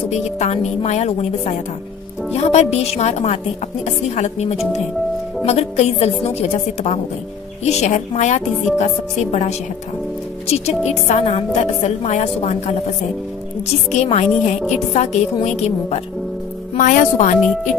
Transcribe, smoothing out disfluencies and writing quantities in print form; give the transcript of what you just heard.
सूबे युकातान में माया लोगों ने बसाया था। यहाँ पर बेशुमार इमारतें अपनी असली हालत में मौजूद हैं, मगर कई ज़लज़लों की वजह से तबाह हो गई। ये शहर माया तहजीब का सबसे बड़ा शहर था। चीचन इट्ज़ा नाम दरअसल माया जुबान का लफ्ज़ है, जिसके मायने हैं इट्ज़ा के कुएं के मुंह पर। माया जुबान में।